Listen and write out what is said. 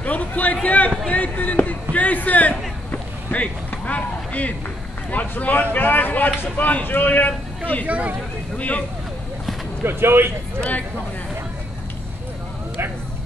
Double play depth, Nathan and Jason. Hey, not in. Watch the bunt, guys. Watch the bunt, Julian. In. In. Let's go, Joey. Drag coming at you. X.